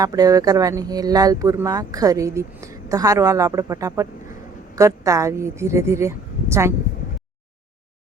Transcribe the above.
આપણે હવે કરવાની છે લાલપુરમાં ખરીદી. તો સારું, હાલો આપણે ફટાફટ કરતા આવીએ ધીરે ધીરે જાય.